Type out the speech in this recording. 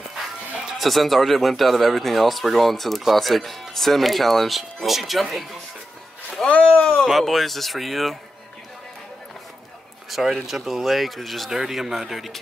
So since RJ wimped out of everything else, we're going to the classic cinnamon challenge. We should jump him. Oh! My boy, is this for you? Sorry I didn't jump in the lake. It was just dirty. I'm not a dirty kid.